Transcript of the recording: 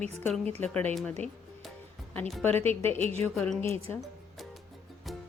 Mix करून घेतलं कढईमध्ये आणि परत एकदा एकजीव करून घ्यायचं.